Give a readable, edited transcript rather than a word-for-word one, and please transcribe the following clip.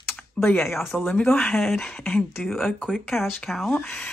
But yeah, y'all, so let me go ahead and do a quick cash count.